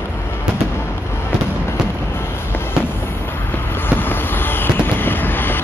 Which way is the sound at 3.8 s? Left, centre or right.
Left.